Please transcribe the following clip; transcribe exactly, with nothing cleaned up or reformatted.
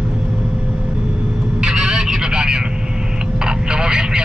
Nie wyleci to, Daniel. Co mówisz? Nie.